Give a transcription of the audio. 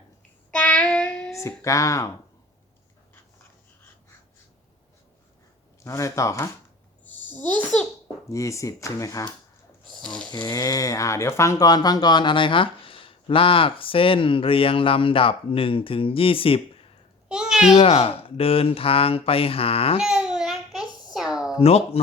เก้า 19แล้วอะไรต่อคะ 20 20ใช่ไหมคะ โอเค เดี๋ยวฟังก่อน ฟังก่อนอะไรคะ ลากเส้นเรียงลำดับ1ถึง20 นี่ไง เพื่อเดินทางไปหา หนึ่งแล้วก็สอง นก